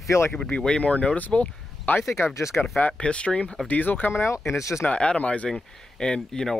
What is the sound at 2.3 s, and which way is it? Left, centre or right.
Speech, left.